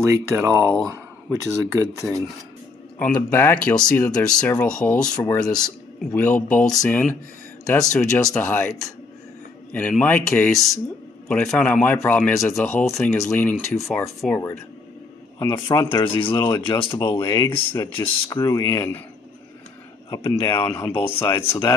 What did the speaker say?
Leaked at all, which is a good thing. On the back, you'll see that there's several holes for where this wheel bolts in. That's to adjust the height. And in my case, what I found out my problem is that the whole thing is leaning too far forward. On the front, there's these little adjustable legs that just screw in up and down on both sides. So that